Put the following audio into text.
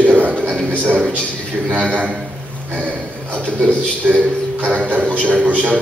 De vardır. Hani mesela bir çizgi filmlerden hatırlarız işte, karakter koşar koşar.